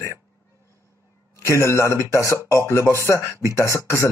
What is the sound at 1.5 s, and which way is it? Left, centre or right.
Speech, left.